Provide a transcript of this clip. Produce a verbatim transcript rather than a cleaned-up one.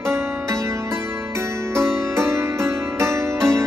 (no speech)